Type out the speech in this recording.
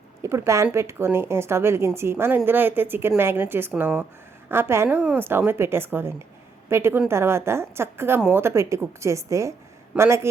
ఇప్పుడు ప్యాన్ పెట్టుకొని స్టవ్ వెలిగించి మనం ఇందులో అయితే చికెన్ మ్యాగ్నేట్ చేసుకున్నామో ఆ ప్యాను స్టవ్ మీద పెట్టేసుకోవాలండి. పెట్టుకున్న తర్వాత చక్కగా మూత పెట్టి కుక్ చేస్తే మనకి.